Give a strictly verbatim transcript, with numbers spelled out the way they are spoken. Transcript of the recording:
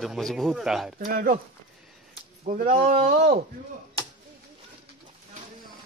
मजबूत तार।